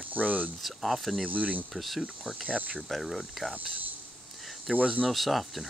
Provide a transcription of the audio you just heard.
Roads, often eluding pursuit or capture by road cops. There was no soft in